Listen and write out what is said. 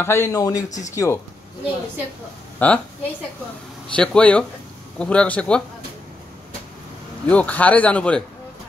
खाइ नहुने चिज के हो? सेकुवा। यो कुखुराको सेकुवा। यो खाएरै जानु पर्यो।